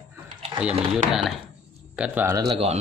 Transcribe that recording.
Bây giờ mình rút ra này, cất vào rất là gọn.